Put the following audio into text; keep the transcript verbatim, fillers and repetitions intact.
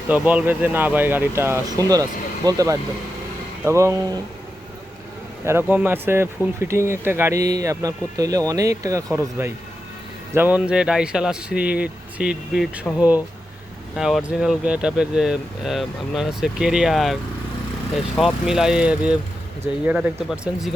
তো বলবে যে না ভাই, গাড়িটা সুন্দর আছে, বলতে বাধ্য। এবং এরকম আছে ফুল ফিটিং একটা গাড়ি আপনার করতে হইলে অনেক টাকা খরচ ভাই। যেমন যে ডাইশালা seat, seat bit সহ অরিজিনাল গেটআপের যে আপনার হচ্ছে কেরিয়ার সব মিলাইয়ে যে ইয়েটা দেখতে পাচ্ছেন।